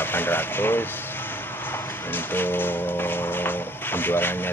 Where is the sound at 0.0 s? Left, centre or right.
Left.